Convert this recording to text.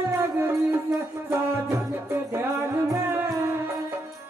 लग रही से साजन के ध्यान में।